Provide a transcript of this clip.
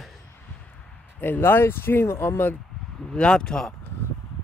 A live stream on my laptop.